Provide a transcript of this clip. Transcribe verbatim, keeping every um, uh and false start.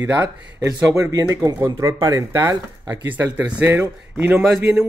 El software viene con control parental, aquí está el tercero, y nomás viene un